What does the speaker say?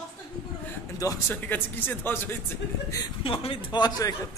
10 হয়ে গেছে, কিসে 10 হয়েছে মামি? 10 হয়ে গেছে।